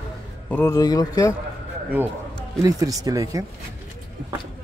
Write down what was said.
Rul регулировка yo'q. Электрический lekin.